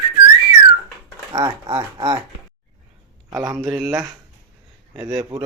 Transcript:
আয় আয় আয়। আলহামদুলিল্লাহ, এই যে পুরো।